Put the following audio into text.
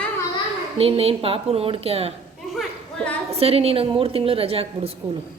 ನೀನು ಪಾಪು ನೋಡ್ಕ್ಯಾ. ಸರಿ, ನೀನೊಂದು 3 ತಿಂಗಳು ರಜೆ ಹಾಕ್ಬಿಡು ಸ್ಕೂಲು.